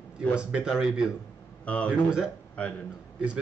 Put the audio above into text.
It was Beta Ray Bill. Oh, Do you know who's that? I don't know. It's